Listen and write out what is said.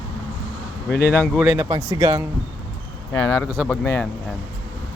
Bili ng gulay na pangsigang. Yan, narito sa bag na yan. Yan.